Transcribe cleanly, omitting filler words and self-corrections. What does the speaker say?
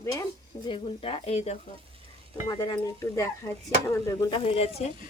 বেগুনটা এই দেখো, তোমাদের আমি একটু দেখাচ্ছি, আমার বেগুনটা হয়ে গেছে।